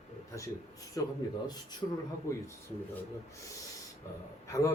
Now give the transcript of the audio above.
다시 수정합니다. 수출을 하고 있습니다. 그래서 방학.